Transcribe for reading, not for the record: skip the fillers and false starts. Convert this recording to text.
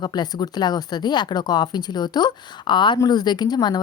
ఒక ప్లస్ గుర్తులాగా వస్తుంది. అక్కడ ఒక హాఫ్ ఇంచ్ లోతు ఆర్మ్ లూజ్ దగ్గర నుంచి మన